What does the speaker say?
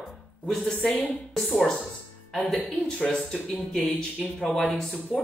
With the same resources and the interest to engage in providing support.